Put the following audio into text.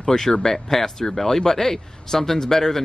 push your pass-through belly, but hey, something's better than